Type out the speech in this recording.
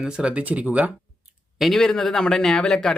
ശ്രദ്ധിച്ചിരിക്കുക. ഇനി വരുന്നത് നമ്മുടെ നേവൽ.